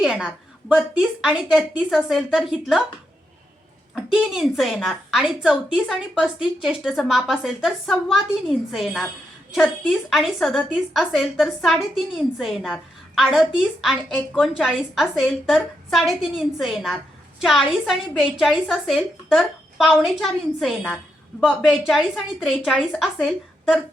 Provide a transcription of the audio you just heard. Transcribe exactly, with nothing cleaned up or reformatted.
येणार. बत्तीस आणि तेहतीस असेल तर इथलं तीन इंच येणार आणि चौतीस आणि पस्तीस चेस्टचं माप असेल तर सव्वा तीन इंच येणार. छत्तीस आणि सदतीस असेल तर साडेतीन इंच येणार. अडतीस आणि एकोणचाळीस असेल तर साडेतीन इंच येणार. चाळीस आणि बेचाळीस असेल तर पावणे चार इंच येणार. ब बेचाळीस आणि त्रेचाळीस असेल तर.